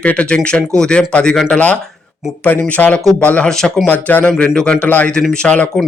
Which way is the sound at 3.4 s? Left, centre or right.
Centre.